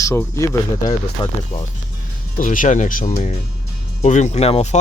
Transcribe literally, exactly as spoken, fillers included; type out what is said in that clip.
І виглядає достатньо класно. Ну, звичайно, якщо ми увімкнемо фари,